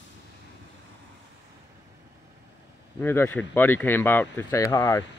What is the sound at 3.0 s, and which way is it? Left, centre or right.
Speech, centre.